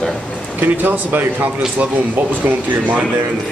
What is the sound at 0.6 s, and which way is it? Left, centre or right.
Speech, right.